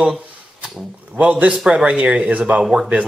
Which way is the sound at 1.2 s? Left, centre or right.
Right.